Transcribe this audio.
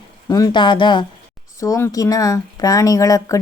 ಮುಂತಾದ ಸೋಂಕಿನ ಪ್ರಾಣಿಗಳ.